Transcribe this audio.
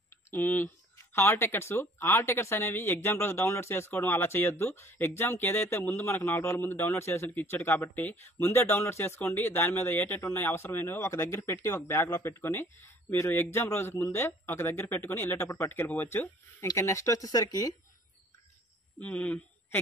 Hall tickets. Hall tickets అనేవి exam రోజు download చేసుకోవడం అలా చేయొద్దు. ఎగ్జామ్కి ఏదైతే ముందు మనకు 4 రోజుల ముందు డౌన్లోడ్ చేసేందుకు ఇచ్చాడు కాబట్టి ముందే డౌన్లోడ్ చేసుకోండి. దాని మీద ఏటేటి ఉన్నాయి అవసరమైనవి ఒక దగ్గర పెట్టి ఒక బ్యాగ్లో పెట్టుకొని మీరు ఎగ్జామ్ రోజుకు ముందే ఒక దగ్గర పెట్టుకొని వెళ్ళేటప్పుడు పట్టుకెళ్ళిపోవచ్చు. ఇంకా నెక్స్ట్ వచ్చేసరికి.